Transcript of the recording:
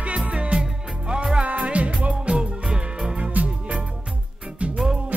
Kissing, alright, whoa, whoa, yeah. Whoa.